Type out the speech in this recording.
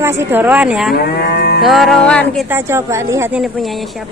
Masih doroan ya. Doroan, kita coba lihat ini punyanya siapa.